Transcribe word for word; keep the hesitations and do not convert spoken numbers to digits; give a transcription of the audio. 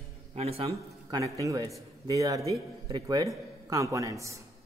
and some connecting wires. These are the required components.